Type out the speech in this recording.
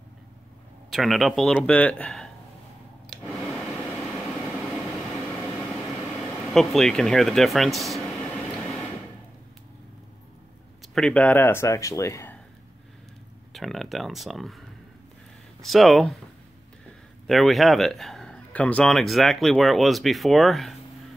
Turn it up a little bit. Hopefully you can hear the difference. It's pretty badass, actually. Turn that down some. So, there we have it. Comes on exactly where it was before.